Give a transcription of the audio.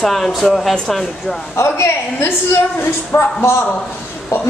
Time so it has time to dry. Okay, and this is our finished bottle. What